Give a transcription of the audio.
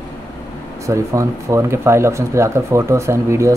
Sorry phone के file option पे जाकर photos and videos.